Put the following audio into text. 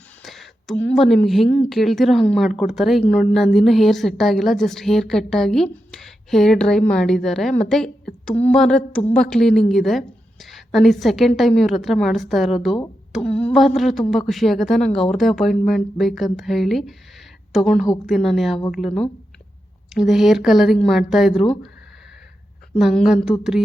ತುಂಬ ನಿಮ್ಗೆ ಹೆಂಗೆ ಕೇಳ್ತೀರೋ ಹಂಗೆ ಮಾಡಿಕೊಡ್ತಾರೆ. ಈಗ ನೋಡಿ, ನಂದು ಇನ್ನೂ ಹೇರ್ ಸೆಟ್ ಆಗಿಲ್ಲ, ಜಸ್ಟ್ ಹೇರ್ ಕಟ್ಟಾಗಿ ಹೇರ್ ಡ್ರೈ ಮಾಡಿದ್ದಾರೆ. ಮತ್ತು ತುಂಬ ಅಂದರೆ ತುಂಬ ಕ್ಲೀನಿಂಗ್ ಇದೆ. ನಾನು ಇದು ಸೆಕೆಂಡ್ ಟೈಮ್ ಇವ್ರ ಹತ್ರ ಮಾಡಿಸ್ತಾ ಇರೋದು. ತುಂಬ ಅಂದರೆ ತುಂಬ ಖುಷಿಯಾಗುತ್ತೆ ನಂಗೆ. ಅವ್ರದ್ದೇ ಅಪಾಯಿಂಟ್ಮೆಂಟ್ ಬೇಕಂತ ಹೇಳಿ ತೊಗೊಂಡು ಹೋಗ್ತೀನಿ ನಾನು ಯಾವಾಗ್ಲೂ. ಇದು ಹೇರ್ ಕಲರಿಂಗ್ ಮಾಡ್ತಾಯಿದ್ರು. ನನಗಂತೂ 3.